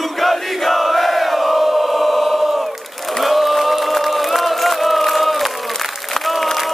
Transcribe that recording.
Liga.